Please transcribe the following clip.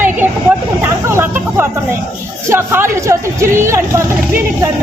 పట్టుకుంటే అంకలు అత్తకపోతున్నాయి, కాళ్ళు చేతులు చిల్లు అనిపోతున్నాయి. పీనికి.